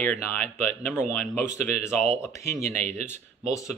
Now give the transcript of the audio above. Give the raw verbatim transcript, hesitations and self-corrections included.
or not, but number one, most of it is all opinionated. Most of